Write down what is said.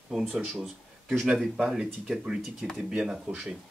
Pour une seule chose, que je n'avais pas l'étiquette politique qui était bien accrochée.